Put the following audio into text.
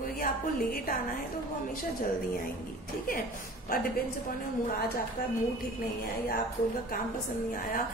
कि आपको लेट आना है तो वो हमेशा जल्दी आएंगी, ठीक है। और depends upon your mood, आज आपका मूड ठीक नहीं है या आपको उनका काम पसंद नहीं आया।